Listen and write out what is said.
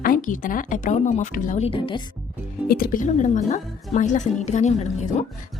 I'm Keerthana, a proud mom of two lovely daughters. ఇద్దరు పిల్లలు ఉండడం వల్ల మా ఇల్లు అసలు నీట్గానే ఉండడం లేదు.